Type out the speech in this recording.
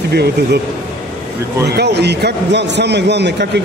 Тебе вот этот Прикольно. Бокал и как самое главное, как.